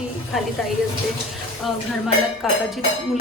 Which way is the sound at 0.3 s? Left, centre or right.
Centre.